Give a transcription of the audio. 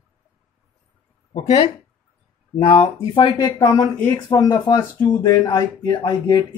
Okay, now if I take common x from the first two, then I get